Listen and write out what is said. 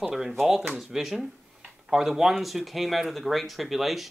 That are involved in this vision are the ones who came out of the Great Tribulation.